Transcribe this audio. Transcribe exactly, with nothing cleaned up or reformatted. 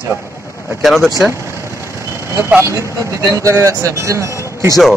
কেন ধরছে? পাবলিক তো ডিটেইন করে রাখছে, বুঝলেন না? কিসব?